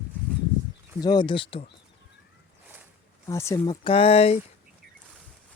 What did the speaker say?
જો દોસ્તો, આ છે મકાઈ.